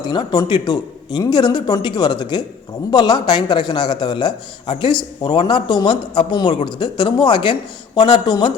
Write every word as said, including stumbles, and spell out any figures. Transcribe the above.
பார்த்தீங்கன்னா twenty two இங்கேருந்து டுவெண்ட்டிக்கு வரதுக்கு ரொம்பலாம் டைம் கரெக்ஷன் ஆக தேவையில்ல. அட்லீஸ்ட் ஒரு one or two month up movement கொடுத்துட்டு திரும்பவும் again one or two month.